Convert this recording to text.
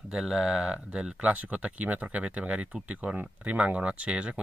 del classico tachimetro che avete magari tutti con, rimangono accese.